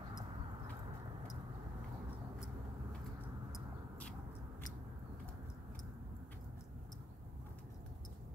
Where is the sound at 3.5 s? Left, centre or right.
Centre.